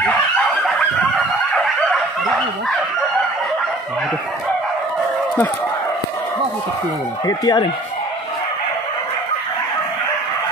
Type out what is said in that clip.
Aduh. Nah. Pakai tiang ni.